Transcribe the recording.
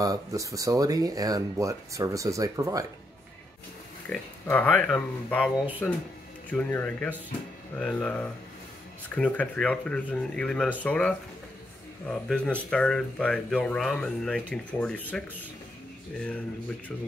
this facility and what services they provide. Okay. Hi, I'm Bob Olson, Jr., I guess, and it's Canoe Country Outfitters in Ely, Minnesota. Business started by Bill Rahm in 1946, and which was